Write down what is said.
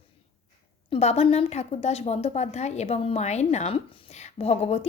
বাবার নাম ঠাকুরদাস বন্দ্যোপাধ্যায় এবং মায়ের নাম ভগবতী।